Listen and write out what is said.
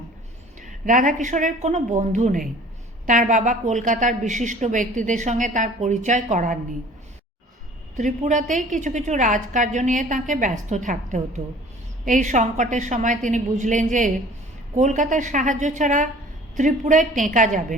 রাধাকিশোরের কোনো বন্ধু নেই। তার বাবা কলকাতার বিশিষ্ট ব্যক্তিদের সঙ্গে তার পরিচয় করাননি। ত্রিপুরাতেই কিছু কিছু রাজকার্য নিয়ে তাকে ব্যস্ত থাকতে হতো। এই সংকটের সময় তিনি বুঝলেন যে কলকাতার সাহায্য ছাড়া ত্রিপুরায় টেকা যাবে।